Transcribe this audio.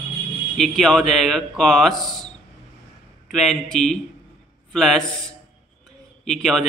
ये क्या हो जाएगा, cos 20 plus ये क्या हो जाएगा।